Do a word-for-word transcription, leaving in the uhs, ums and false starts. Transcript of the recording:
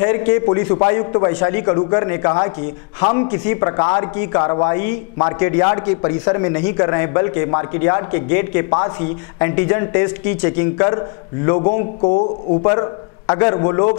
शहर के पुलिस उपायुक्त वैशाली कडूकर ने कहा कि हम किसी प्रकार की कार्रवाई मार्केट यार्ड के परिसर में नहीं कर रहे हैं, बल्कि मार्केट यार्ड के गेट के पास ही एंटीजन टेस्ट की चेकिंग कर लोगों को ऊपर अगर वो लोग।